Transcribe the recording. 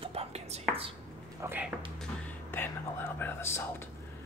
The pumpkin seeds. Okay. Then a little bit of the salt.